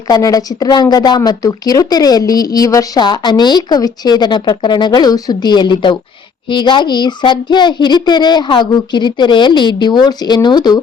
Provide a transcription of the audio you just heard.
ಕನ್ನಡ ಚಿತ್ರರಂಗದ ಮತ್ತು ಕಿರುತೆರೆಯಲ್ಲಿ ಈ ವರ್ಷ ಅನೇಕ ವಿಚ್ಛೇದನ ಪ್ರಕರಣಗಳು ಸುದ್ದಿಯಲ್ಲಿದ್ದವು. ಹೀಗಾಗಿ ಸದ್ಯ ಹಿರಿತೆರೆ ಹಾಗೂ ಕಿರುತೆರೆಯಲ್ಲಿ ಡಿವೋರ್ಸ್ ಎನ್ನುವುದು.